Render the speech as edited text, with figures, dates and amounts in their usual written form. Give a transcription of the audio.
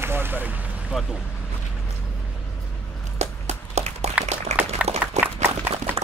Wahlbergin katu.